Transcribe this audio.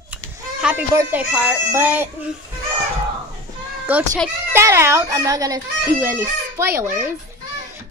Happy birthday part, but go check that out. I'm not gonna do any spoilers.